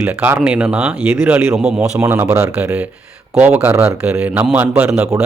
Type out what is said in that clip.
காரணம் என்னென்னா, எதிராளி ரொம்ப மோசமான நபராக இருக்கார், கோபக்காரராக இருக்கார். நம்ம அன்பாக இருந்தால் கூட